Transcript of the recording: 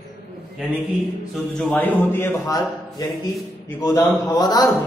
यानी कि शुद्ध जो वायु होती है बाहर, यानी कि ये गोदाम हवादार।